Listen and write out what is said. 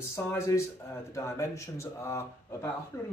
The sizes, the dimensions are about